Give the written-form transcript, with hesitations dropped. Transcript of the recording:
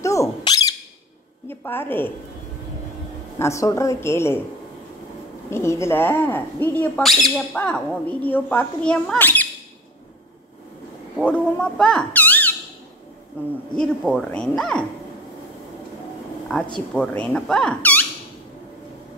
தூ இங்கே பாரு, நான் சொல்கிறத கேளு. நீ இதில் வீடியோ பார்க்குறியாப்பா? உன் வீடியோ பார்க்குறியாம்மா? போடுவோமாப்பா? இரு போடுறேன். என்ன ஆச்சி போடுறேன்னப்பா.